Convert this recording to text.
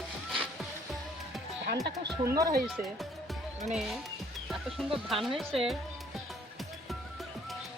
ধানটা খুব সুন্দর হয়েছে, মানে এত সুন্দর ধান হয়েছে।